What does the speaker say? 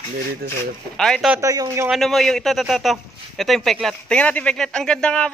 Hindi dito sa... Ah, ito, yung ano mo, yung ito. Ito yung peklat. Tingnan natin peklat. Ang ganda nga.